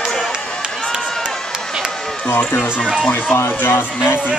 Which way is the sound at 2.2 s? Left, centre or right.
Left.